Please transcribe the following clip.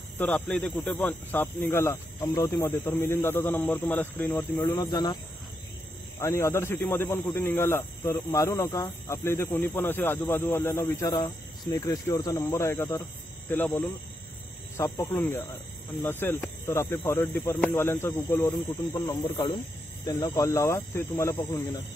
तर आपल्या इथे कुठे पण साप निघाला अमरावतीमध्ये तर मिलिंद दादाचा नंबर तुम्हाला स्क्रीनवरती मिळूनच जाणार. आणि अदर सिटीमध्ये पण कुठे निघाला तर मारू नका. आपल्या इथे कोणी पण असे आजूबाजूवाल्यांना विचारा, स्नेक रेस्क्युअरचा नंबर आहे का, तर त्याला बोलून साप पकडून घ्या. आणि नसेल तर आपले फॉरेस्ट डिपार्टमेंटवाल्यांचा गुगलवरून कुठून पण नंबर काढून त्यांना कॉल लावा, ते तुम्हाला पकडून घेणार.